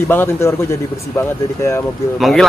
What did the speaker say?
Banget interior gue jadi bersih banget, jadi kayak mobil. Mengkilat.